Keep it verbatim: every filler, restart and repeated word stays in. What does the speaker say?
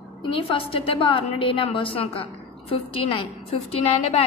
ഇനി ഫസ്റ്റത്തെ ബാറിന്റെ ഡി നമ്പേഴ്സ് നോക്കാം. Fifty nine, fifty നയന്റെ.